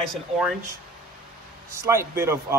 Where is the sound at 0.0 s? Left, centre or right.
Centre.